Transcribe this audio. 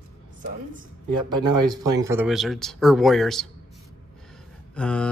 Suns? Yep, but now he's playing for the Wizards, or Warriors.